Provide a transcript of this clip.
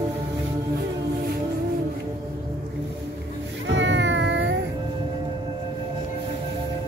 (no speech)